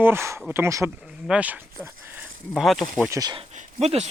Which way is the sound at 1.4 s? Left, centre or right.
Right.